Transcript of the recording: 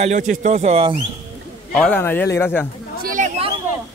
Salió chistoso, va. Hola, Nayeli, gracias. Chile guapo.